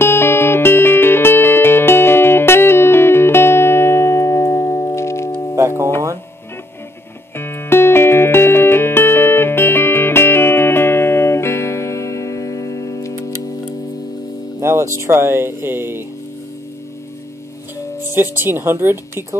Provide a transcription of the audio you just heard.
Back on. Now let's try a 1500 pico.